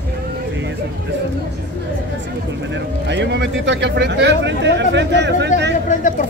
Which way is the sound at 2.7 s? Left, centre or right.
Right.